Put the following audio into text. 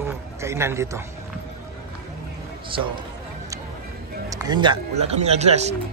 Kainan dito. So, yun nga, wala kaming address.